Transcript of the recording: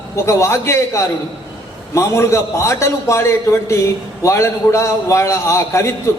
ఒక వాగ్గేయకారుడు మామూలుగా పాటలు పాడేటువంటి వాళ్ళను కూడా వాళ్ళ ఆ కవిత్వ.